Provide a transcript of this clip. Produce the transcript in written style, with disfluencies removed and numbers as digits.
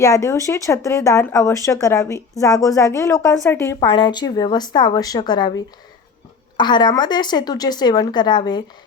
या दिवशी छत्री दान अवश्य करावी. जागोजागी लोकांसाठी पाण्याची व्यवस्था अवश्य करावी. आहारामध्ये सेतूचे सेवन करावे.